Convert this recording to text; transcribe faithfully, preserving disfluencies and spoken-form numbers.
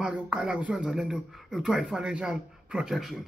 Ke uqala kusenza lento ekuthiwa i-financial projection.